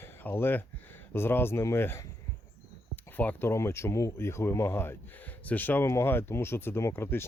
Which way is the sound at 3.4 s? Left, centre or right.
Left.